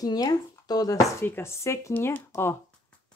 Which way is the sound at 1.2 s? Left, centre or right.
Left.